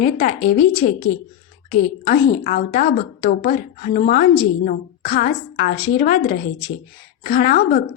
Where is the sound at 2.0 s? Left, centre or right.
Left.